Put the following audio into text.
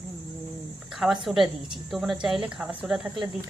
খাবার সোডা দিয়েছি। তোমরা চাইলে খাবার সোডা থাকলে দিতে।